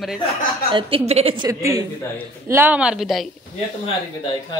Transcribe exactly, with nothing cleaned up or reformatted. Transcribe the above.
अति बेइज्जती। लाओ हमारी विदाई। ये तुम्हारी विदाई खा।